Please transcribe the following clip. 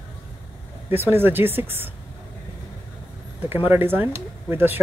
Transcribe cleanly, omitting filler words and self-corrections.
This one is a G6, the camera design with the